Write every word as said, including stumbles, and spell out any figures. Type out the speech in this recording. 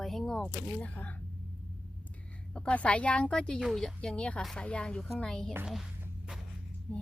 ล่อยให้งอกแบบนี้นะคะ แล้วก็สายยางก็จะอยู่อย่างนี้ค่ะ สายยางอยู่ข้างในเห็นไหม